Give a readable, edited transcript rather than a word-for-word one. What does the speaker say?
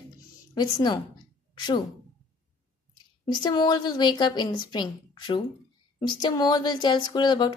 with snow. True. Mr. Mole will wake up in the spring. True. Mr. Mole will tell Squirrel about